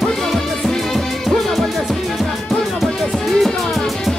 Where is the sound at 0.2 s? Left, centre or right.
Centre.